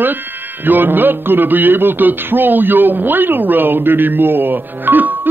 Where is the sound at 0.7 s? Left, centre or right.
Right.